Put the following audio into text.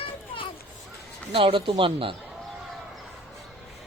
না, ওটা তোমার না।